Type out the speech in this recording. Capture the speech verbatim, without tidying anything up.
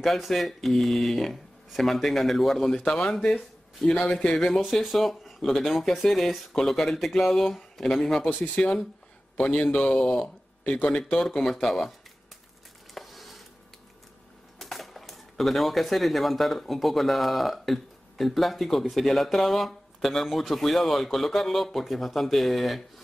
Calce y se mantenga en el lugar donde estaba antes. Y una vez que vemos eso, lo que tenemos que hacer es colocar el teclado en la misma posición, poniendo el conector como estaba. Lo que tenemos que hacer es levantar un poco la, el, el plástico, que sería la traba. Tener mucho cuidado al colocarlo porque es bastante